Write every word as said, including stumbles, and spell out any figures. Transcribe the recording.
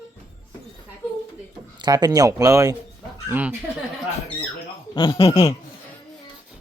ขายเป็นหยกเลย อืม ข้ากันอยู่เลยเนาะ